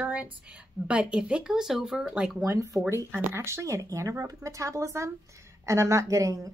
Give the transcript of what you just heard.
But if it goes over like 140, I'm actually in anaerobic metabolism and I'm not getting